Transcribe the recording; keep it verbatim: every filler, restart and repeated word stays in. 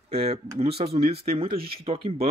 É, nos Estados Unidos tem muita gente que toca em banda.